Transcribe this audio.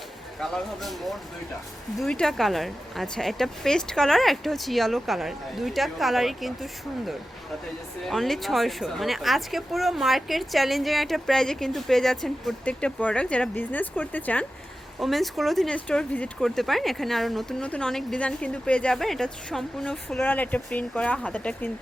Colour হবে মোট দুইটা। দুইটা কালার। আচ্ছা, একটা পেস্ট কালার, একটা হচ্ছে ইয়েলো কালার। দুইটা কালারই কিন্তু সুন্দর। সাথে এই যে same। Only 600। মানে আজকে পুরো মার্কেট চ্যালেঞ্জিং একটা প্রাইজে কিন্তু পেয়ে যাচ্ছেন প্রত্যেকটা প্রোডাক্ট। যারা বিজনেস করতে চান, women's clothing store visit করতে পারেন। এখানে আরও নতুন নতুন অনেক ডিজাইন কিন্তু পেয়ে যাবেন। এটা সম্পূর্ণ ফ্লোরাল একটা প্রিন্ট করা, হাতাটা কিন্তু।